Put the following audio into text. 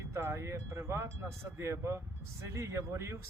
Вітає приватна садиба в селі Яворів.